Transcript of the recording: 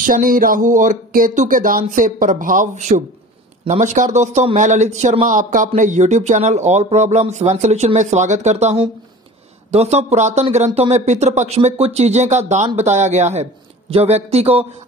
शनि, राहु और केतु के दान से प्रभाव शुभ। नमस्कार दोस्तों, मैं ललित शर्मा आपका अपने YouTube channel all problems one solution में स्वागत करता हूं। दोस्तों, पुरातन ग्रंथों में पितृपक्ष में कुछ चीजें का दान बताया गया है जो व्यक्ति को